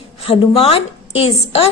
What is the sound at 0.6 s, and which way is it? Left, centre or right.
A woman's voice, left.